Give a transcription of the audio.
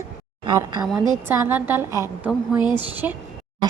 আর আমাদের চাল আর ডাল একদম হয়ে এসছে। আর